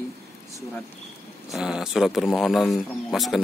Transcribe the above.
Surat permohonan masuk.